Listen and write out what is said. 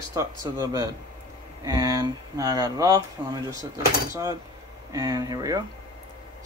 Stuck to the bed. And now I got it off. Let me just set this on the side. And here we go.